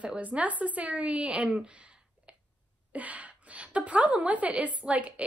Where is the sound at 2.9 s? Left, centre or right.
Right.